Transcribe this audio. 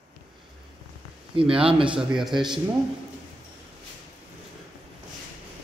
Είναι άμεσα διαθέσιμο.